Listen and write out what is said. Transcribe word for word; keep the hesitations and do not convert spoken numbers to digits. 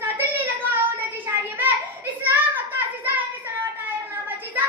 سان دلي لڳاء هو. ان جي شاعريءَ ۾ اسلام عڪاسي ظاهر ڏسڻ وٽ آهي. علامه جيجا.